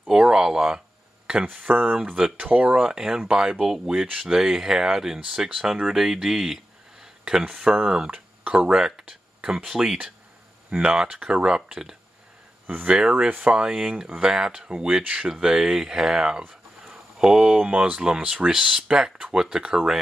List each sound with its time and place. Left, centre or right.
0.1 s speech: centre; by 2.7 s right
2.7 s speech: centre
8.1 s speech: right
8.7 s a sound: centre
9.7 s speech: centre
12.6 s speech: right